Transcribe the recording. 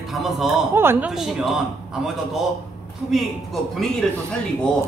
담아서 완전 드시면 아무래도 더 분위기를 또 살리고.